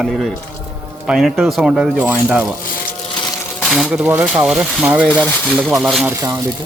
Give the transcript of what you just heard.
നിലയിൽ വരും. 18 ദിവസം കൊണ്ട് അത് ജോയിന്റ് ആവുക. നമുക്കിതുപോലെ കവറ് മഴ പെയ്താൽ ഉള്ളിലേക്ക് വെള്ളം ഇറങ്ങാതിരിക്കാൻ വേണ്ടിയിട്ട്.